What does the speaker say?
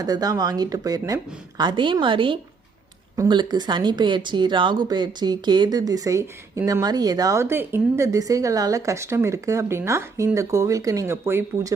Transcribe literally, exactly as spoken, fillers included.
அதை தான் வாங்கிட்டு போயிருந்தேன். அதே மாதிரி உங்களுக்கு சனி பெயர்ச்சி, ராகு பெயர்ச்சி, கேது திசை, இந்த மாதிரி ஏதாவது இந்த திசைகளால் கஷ்டம் இருக்குது அப்படின்னா இந்த கோவிலுக்கு நீங்கள் போய் பூஜை.